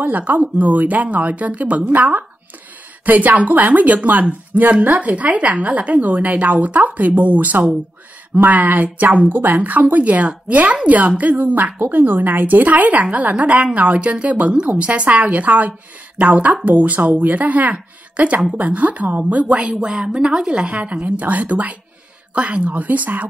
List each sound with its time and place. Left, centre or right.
0.0 s a woman's voice: right
19.7 s a woman's voice: centre; by 23.2 s right